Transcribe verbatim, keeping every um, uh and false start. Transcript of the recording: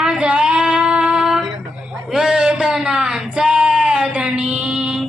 माझा वेदनांचा धणी.